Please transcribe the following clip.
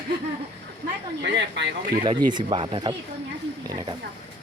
ไม่ตัวนี้ ไม่ใช่ไปเขา ขีดละ20 บาทนะครับ พี่ตัวเนี้ยจริงๆ นี่นะครับ